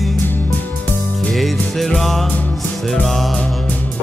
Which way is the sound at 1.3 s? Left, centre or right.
Centre.